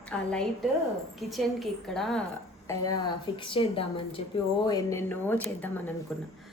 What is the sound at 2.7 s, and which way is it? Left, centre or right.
A woman's voice, centre.